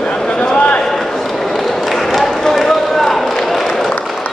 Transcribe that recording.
Давай!